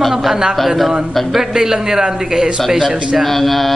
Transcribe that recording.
Mga anak, ganon. Birthday lang ni Randy, kaya special siya. Pagdating ng